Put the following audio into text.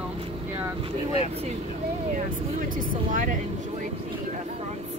Yeah. We went to Salida and enjoyed the